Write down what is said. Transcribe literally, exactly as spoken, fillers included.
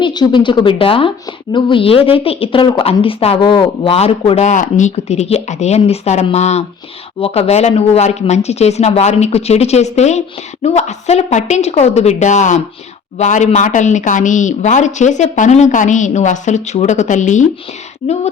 చూపించకు బిడ్డ. నువ్వు ఏదైతే ఇతరులకు అందిస్తావో వారు కూడా నీకు తిరిగి అదే అందిస్తారమ్మా. ఒకవేళ నువ్వు వారికి మంచి చేసిన వారు నీకు చెడు చేస్తే నువ్వు అస్సలు పట్టించుకోవద్దు బిడ్డ. వారి మాటల్ని కానీ వారు చేసే పనులను కానీ నువ్వు అస్సలు చూడకు తల్లి. నువ్వు.